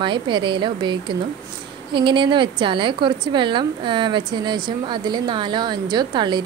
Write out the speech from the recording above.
പേരയില ഉപയോഗിക്കുന്നു. എങ്ങനെയെന്ന് വെച്ചാൽ കുറച്ച് വെള്ളം വെച്ചതിന് ശേഷം അതിൽ നാലോ അഞ്ചോ തളിര്.